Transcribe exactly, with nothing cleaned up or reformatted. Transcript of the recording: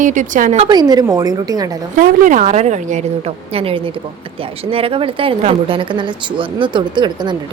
YouTube channel. അപ്പോൾ ഇന്നൊരു morning routine കണ്ടല്ലോ. രാവിലെ ഒരു ആറര കഴിഞ്ഞായിരുന്നു കേട്ടോ ഞാൻ എഴുന്നേറ്റ്. അത്യാവശ്യം നേരൊക്കെ വെളുത്തായിരുന്നു. റംബൂട്ടാനൊക്കെ നല്ല ചുവന്ന് തൊടുത്ത് കിടക്കുന്നുണ്ട്.